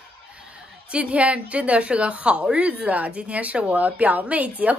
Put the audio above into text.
今天真的是个好日子啊！今天是我表妹结。